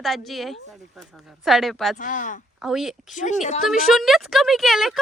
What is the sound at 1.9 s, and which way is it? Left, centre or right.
Speech, left.